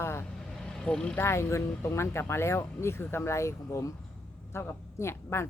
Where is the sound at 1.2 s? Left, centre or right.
Left.